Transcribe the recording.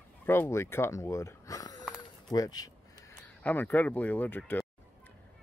Probably cottonwood, which I'm incredibly allergic to.